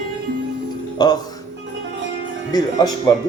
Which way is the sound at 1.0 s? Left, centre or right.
Centre.